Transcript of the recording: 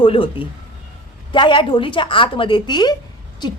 ढोल होती. त्या या ढोलीच्या आतमध्ये ती.